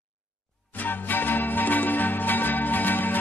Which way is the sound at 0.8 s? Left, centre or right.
Left.